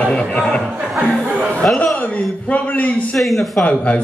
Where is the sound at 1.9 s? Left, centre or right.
Left.